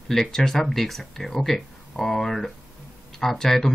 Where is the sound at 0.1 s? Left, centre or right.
Centre.